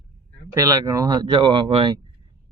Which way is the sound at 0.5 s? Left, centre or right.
Centre.